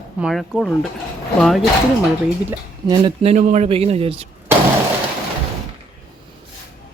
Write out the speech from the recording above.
മഴക്കോളുണ്ട്. ഭാഗ്യത്തിന് മഴ പെയ്തില്ല. ഞാൻ എത്തുന്നതിന് മുമ്പ് മഴ പെയ്യുമെന്ന് വിചാരിച്ചു.